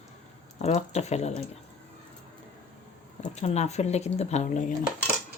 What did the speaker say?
রগটা ফেলা লাগে, রগটা না ফেললে কিন্তু ভালো লাগে না।